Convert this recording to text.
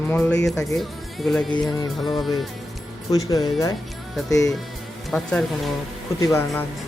মল লেগে থাকে, এগুলোকে জানি ভালোভাবে পরিষ্কার হয়ে যায়, যাতে বাচ্চার কোনো ক্ষতি বা না।